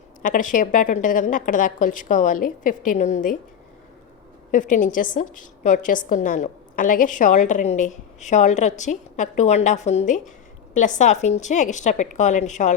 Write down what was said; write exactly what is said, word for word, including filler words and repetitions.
అక్కడ shape dot ఉంటుంది కదండి, అక్కడ దాకా కొలుచుకోవాలి. ఫిఫ్టీన్ ఉంది, fifteen inches note చేసుకున్నాను. అలాగే షోల్డర్ అండి, షోల్డర్ వచ్చి నాకు two and half ఉంది, plus half inch extra పెట్టుకోవాలండి షోల్డర్.